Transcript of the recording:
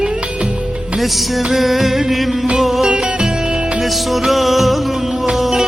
Ne sevenim var, ne soranım var.